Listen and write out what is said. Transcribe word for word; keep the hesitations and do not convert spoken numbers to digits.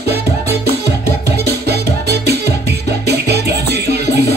D J R T.